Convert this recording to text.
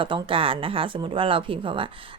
ต้องการนะคะ สมมุติว่าเราพิมพ์คำว่า